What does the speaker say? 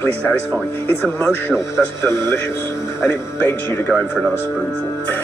Satisfying. It's emotional. That's delicious. And it begs you to go in for another spoonful.